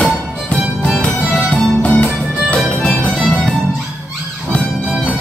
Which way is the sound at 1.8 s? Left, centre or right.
Left.